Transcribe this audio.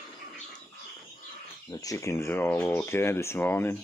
The chickens are all okay this morning.